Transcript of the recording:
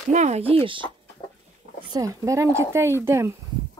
На, їж. Все, беремо дітей і йдемо.